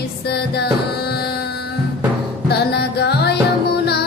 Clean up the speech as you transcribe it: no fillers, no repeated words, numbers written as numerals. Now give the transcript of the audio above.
సదా. తన గాయమున.